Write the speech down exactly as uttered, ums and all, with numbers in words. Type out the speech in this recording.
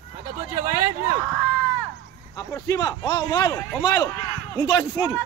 Jogador, Diego, aí, Diego. Aproxima. Ó, o Mylon, ó o Mylon. Um, dois no fundo.